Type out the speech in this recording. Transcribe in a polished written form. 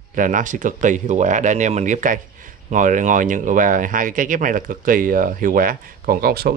là nó sẽ cực kỳ hiệu quả để anh em mình ghép cây. Ngồi những và hai cái ghép này là cực kỳ hiệu quả. Còn có một số.